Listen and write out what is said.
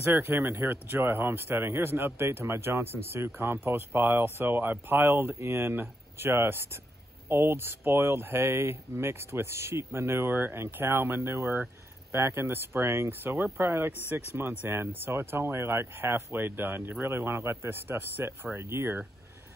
Eric Heyman here at the Joy of Homesteading. Here's an update to my Johnson Su compost pile. So I piled in just old spoiled hay mixed with sheep manure and cow manure back in the spring. So we're probably like 6 months in. So it's only like halfway done. You really want to let this stuff sit for a year.